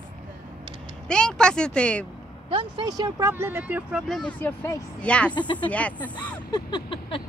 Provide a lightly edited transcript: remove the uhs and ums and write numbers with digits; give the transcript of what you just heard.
Think positive. Don't face your problem if your problem is your face. Yes.